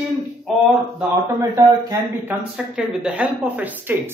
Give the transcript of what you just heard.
Or the automata can be constructed with the help of a states.